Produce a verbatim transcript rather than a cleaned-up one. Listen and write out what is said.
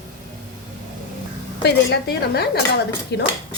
இப்போ இது எல்லாத்தையும் நம்ம நல்லா வதக்கிக்கணும்.